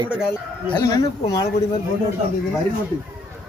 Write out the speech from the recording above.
அதில் நின்று இப்போ மாலைப்பொடி மாதிரி போட்டோ எடுக்க வேண்டியது. வரி நோட்டு.